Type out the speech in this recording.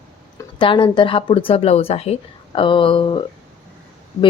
त्यानंतर हा पुढचा ब्लाऊज आहे.